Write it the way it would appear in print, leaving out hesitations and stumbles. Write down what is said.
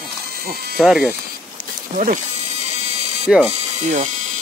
Cair, guys. Aduh. Iya. Iya.